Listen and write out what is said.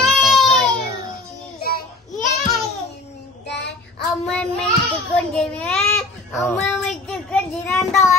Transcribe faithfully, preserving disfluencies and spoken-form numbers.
Ông mẹ mẹ từ con gì mẹ, ông mẹ mẹ từ con gì đang.